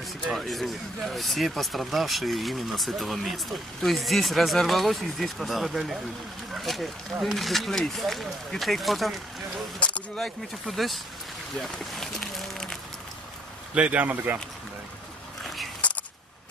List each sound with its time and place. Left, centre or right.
0.3 s speech: centre
9.8 s speech: centre
10.2 s speech: centre
11.5 s a sound: centre
13.7 s speech: centre
15.8 s a sound: centre